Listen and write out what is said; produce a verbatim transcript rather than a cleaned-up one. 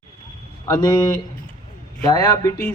અને ડાયાબિટીસ.